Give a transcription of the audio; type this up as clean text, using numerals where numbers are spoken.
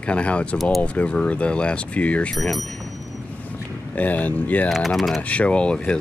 Kind of how it's evolved over the last few years for him. And yeah, and I'm gonna show all of his.